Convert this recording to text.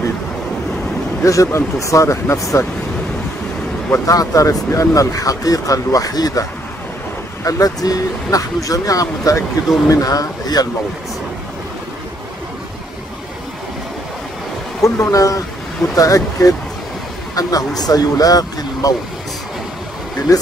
يجب أن تصارح نفسك وتعترف بأن الحقيقة الوحيدة التي نحن جميعا متأكدون منها هي الموت. كلنا متأكد أنه سيلاقي الموت.